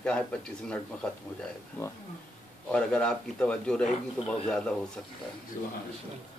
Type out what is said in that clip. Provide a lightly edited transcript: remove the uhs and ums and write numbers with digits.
क्या है, 25 मिनट में ख़त्म हो जाएगा और अगर आपकी तवज्जो रहेगी तो बहुत ज़्यादा हो सकता है।